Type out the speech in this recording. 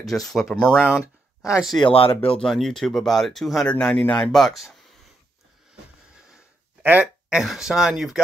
Just flip them around. I see a lot of builds on YouTube about it. 299 bucks. At Amazon, you've got